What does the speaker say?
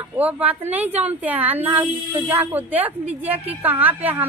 वो बात नहीं जानते हैं ना, तो जाको देख लीजिए कि कहाँ पे हम।